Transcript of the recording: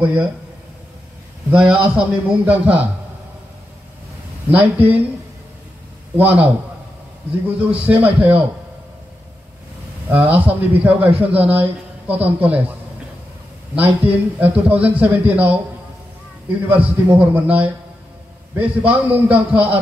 दंबोयो, जायहा आसामनि मुंदांखा 1901आव 1901 मायथाइयाव आसामनि बिखायाव गायसनजानाय कटन कलेज 2017आव इउनिभारसिटि महर मोननाय बेसेबां मुंदांखा।